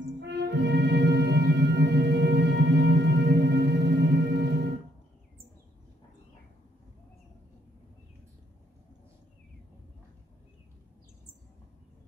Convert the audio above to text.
(no speech)